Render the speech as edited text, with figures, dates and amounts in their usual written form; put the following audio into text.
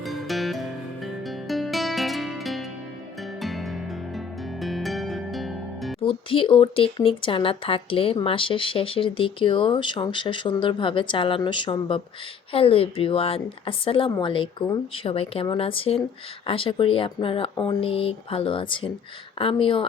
বুদ্ধি ও টেকনিক জানা থাকলে মাসের শেষের দিকেও সংসার সুন্দরভাবে চালানো সম্ভব। হ্যালো এভরিওয়ান, আসসালামু আলাইকুম। সবাই কেমন আছেন? আশা করি আপনারা অনেক ভালো আছেন। আমিও।